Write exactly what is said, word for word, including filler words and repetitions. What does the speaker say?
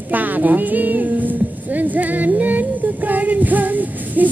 ปากเหรอ ส่วนเธอนั้นก็กลายเป็นคนที่